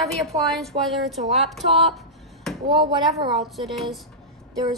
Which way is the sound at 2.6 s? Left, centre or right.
Centre.